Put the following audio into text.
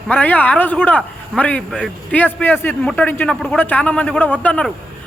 మరి అయ్యా ఆ రోజు కూడా మరి టీఎస్పీఎస్సీ ముట్టడించినప్పుడు కూడా చాలా మంది కూడా వద్దన్నారు.